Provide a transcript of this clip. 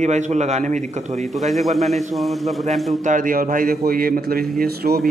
भाई इसको लगाने में दिक्कत हो रही है। तो गाइस एक बार मैंने इसको मतलब रैम पे उतार दिया और भाई देखो ये मतलब ये स्लो भी।